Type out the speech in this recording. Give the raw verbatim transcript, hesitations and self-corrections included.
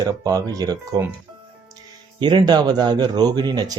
சிறப்பாக இருக்கும். இரண்டாவதாக ரோகிணி நட்சத்திரம்.